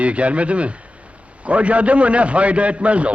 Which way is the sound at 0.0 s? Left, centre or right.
Right.